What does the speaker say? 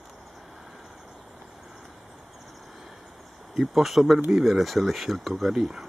Il posto per vivere se l'è scelto carino.